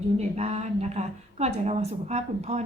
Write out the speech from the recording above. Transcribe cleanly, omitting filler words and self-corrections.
ยุในบ้านนะคะ ก็อาจจะระวังสุขภาพคุณพ่อ